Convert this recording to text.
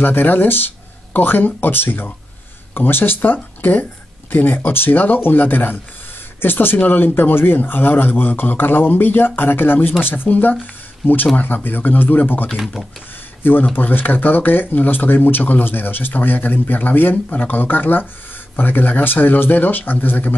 Laterales cogen óxido, como es esta que tiene oxidado un lateral. Esto, si no lo limpiamos bien a la hora de colocar la bombilla, hará que la misma se funda mucho más rápido, que nos dure poco tiempo. Y bueno, pues descartado que no las toquéis mucho con los dedos. Esta habría que limpiarla bien para colocarla, para que la grasa de los dedos, antes de que me